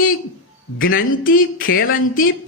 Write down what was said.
ఘ్నంతి ఖేలంతి.